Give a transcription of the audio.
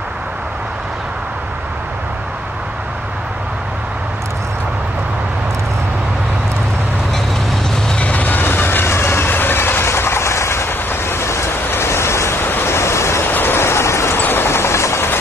(no speech)